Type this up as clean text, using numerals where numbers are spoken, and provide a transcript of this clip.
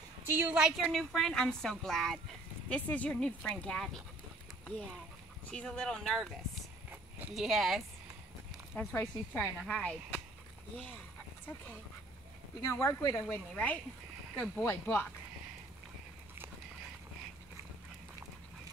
Do you like your new friend? I'm so glad. This is your new friend, Gabby. Yeah, she's a little nervous. Yes. That's why she's trying to hide. Yeah, it's okay. You're going to work with her with me, right? Good boy, Buck.